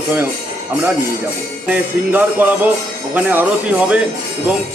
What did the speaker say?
আমরা নিয়ে যাব, শৃঙ্গার করাবো, ওখানে আরতি হবে এবং।